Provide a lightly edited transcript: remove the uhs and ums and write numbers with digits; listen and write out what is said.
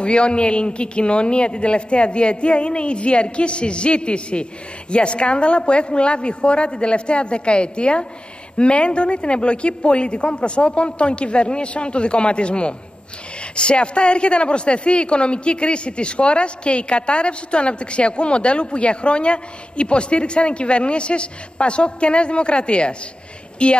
Βιώνει η ελληνική κοινωνία την τελευταία διετία είναι η διαρκή συζήτηση για σκάνδαλα που έχουν λάβει η χώρα την τελευταία δεκαετία, με έντονη την εμπλοκή πολιτικών προσώπων των κυβερνήσεων του δικομματισμού. Σε αυτά έρχεται να προσθεθεί η οικονομική κρίση της χώρας και η κατάρρευση του αναπτυξιακού μοντέλου που για χρόνια υποστήριξαν οι κυβερνήσεις ΠΑΣΟΚ και Νέας Δημοκρατίας. Η